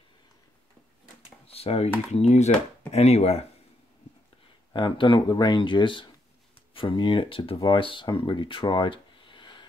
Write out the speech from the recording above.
So you can use it anywhere. Don't know what the range is from unit to device, haven't really tried.